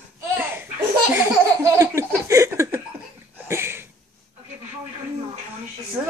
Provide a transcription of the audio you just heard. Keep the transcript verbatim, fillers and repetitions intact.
Okay, before we go to the mall, I want to show you.